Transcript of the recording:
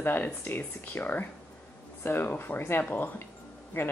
That it stays secure. So for example, you're going